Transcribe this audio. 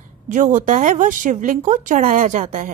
जो होता है वह शिवलिंग को चढ़ाया जाता है।